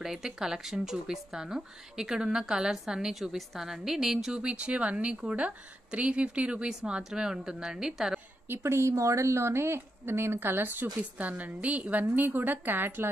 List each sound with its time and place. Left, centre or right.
0.0 s a woman's voice: centre
6.7 s speech: centre
8.5 s a woman's voice: right
11.0 s a woman's voice: right